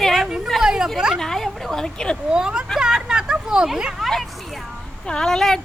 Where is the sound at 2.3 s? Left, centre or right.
Centre.